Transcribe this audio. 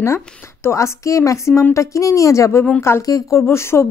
না। তো আজকে ম্যাক্সিমামটা কিনে নিয়ে যাব এবং কালকে করব।